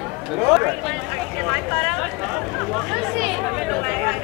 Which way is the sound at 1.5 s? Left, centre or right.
Centre.